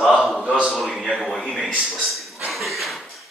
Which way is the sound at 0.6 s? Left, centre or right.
Centre.